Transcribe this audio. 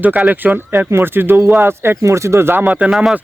Collection, এক মসজিদ ওয়াজ, এক মসজিদ জামাতে নামাজ।